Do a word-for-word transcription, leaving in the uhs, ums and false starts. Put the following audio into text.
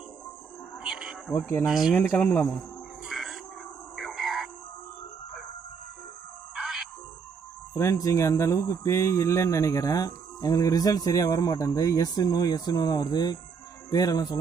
Okay, நாங்கள் இங்கேருந்து கிளம்பலாமா? ஃப்ரெண்ட்ஸ், இங்கே அந்த அளவுக்கு பேய் இல்லைன்னு நினைக்கிறேன். எங்களுக்கு ரிசல்ட் சரியாக வர மாட்டேங்குது. S no S no தான் வருது. பேரெல்லாம் சொல்ல.